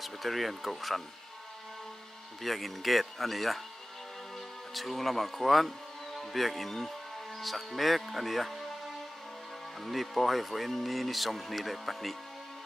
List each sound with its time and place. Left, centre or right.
0.0 s speech: centre
2.4 s speech: centre
4.7 s speech: centre
9.8 s speech: centre